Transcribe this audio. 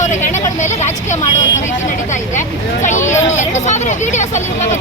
ಅವರ ಹೆಣಗಳ ಮೇಲೆ ರಾಜಕೀಯ ಮಾಡುವಂಥ ರೀತಿ ನಡೀತಾ ಇದೆ. ಸೊ ಈ 2000 ವಿಡಿಯೋಸ್ ಅಲ್ಲಿ.